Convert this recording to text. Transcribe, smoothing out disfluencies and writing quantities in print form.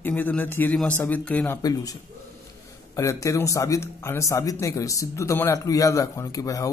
એ મેં તમને થિયરીમાં સાબિત કરીને આપેલું છે. અને અત્યારે હું આને સાબિત નહીં કરીશ, સીધું તમારે આટલું યાદ રાખવાનું કે ભાઈ.